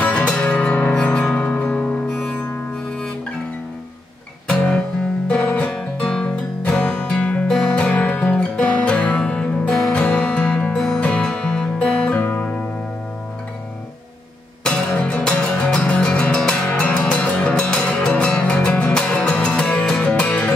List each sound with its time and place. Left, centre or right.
0.0 s music: centre
4.5 s music: centre
14.6 s music: centre